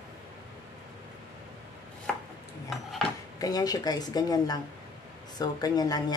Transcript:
Ayan. Ganyan siya guys. Ganyan lang. So, ganyan lang.